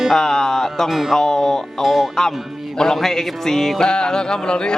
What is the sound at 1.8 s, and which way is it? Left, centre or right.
Speech, centre.